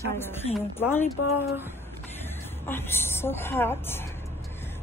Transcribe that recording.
I was playing volleyball. I'm so hot.